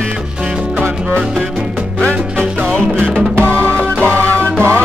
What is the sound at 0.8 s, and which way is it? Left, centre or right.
Music, centre.